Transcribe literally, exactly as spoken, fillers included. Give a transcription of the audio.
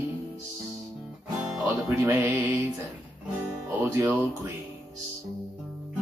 All the pretty maids and all the old queens.